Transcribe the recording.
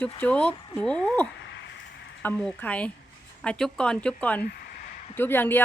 จุ๊บจุ๊บโอ้ อาหมูใคร อ่ะจุ๊บก่อนจุ๊บก่อน จุ๊บอย่างเดียว